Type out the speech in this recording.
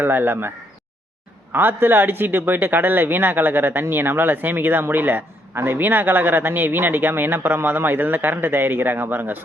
இல்லாமல் ஆற்றுல அடிச்சுட்டு போயிட்டு கடலில் வீணாக கலக்கிற தண்ணியை நம்மளால் சேமிக்க தான் முடியல. அந்த வீணாக கலக்கிற தண்ணியை வீணடிக்காமல் என்ன பிரமாதமாக இதுலேருந்து கரண்ட்டு தயாரிக்கிறாங்க பாருங்கள்.